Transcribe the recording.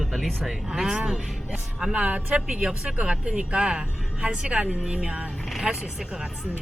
Talisay. Next to. 아마 트래픽이 없을 것 같으니까 한 시간이면 갈 수 있을 것 같습니다.